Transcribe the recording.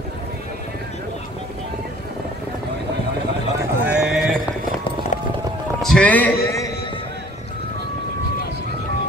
6।